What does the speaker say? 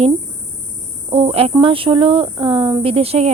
ও 1 মাস হলো বিদেশে।